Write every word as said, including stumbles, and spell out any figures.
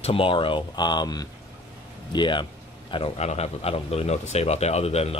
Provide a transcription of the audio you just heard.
tomorrow. Um, yeah, I don't, I don't have, I don't really know what to say about that other than.